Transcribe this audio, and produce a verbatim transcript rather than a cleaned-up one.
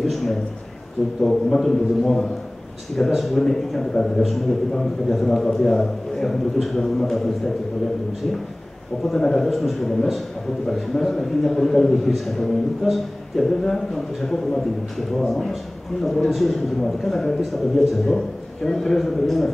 Διατηρήσουμε το, το κομμάτι των υποδομών στην κατάσταση που είναι ή και να το καλυτερεύσουμε, γιατί υπάρχουν και κάποια θέματα τα οποία έχουν προκύψει κάποια προβλήματα τελευταία και κολλάνε το νησί. Οπότε να καλυτερεύσουμε τις υποδομές από ό,τι υπάρχει σήμερα, να γίνει μια πολύ καλή διαχείριση της καθημερινότητας και βέβαια το αναπτυξιακό κομμάτι και το όραμά μας είναι να μπορεί η Σύρος επιχειρηματικά να κρατήσει τα παιδιά της εδώ και να μην χρειάζεται τα παιδιά να